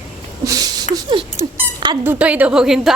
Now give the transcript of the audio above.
আর দুটোই দেবো কিন্তু।